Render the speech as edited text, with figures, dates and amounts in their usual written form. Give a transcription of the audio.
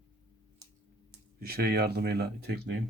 Bir şey yardımıyla itekleyin.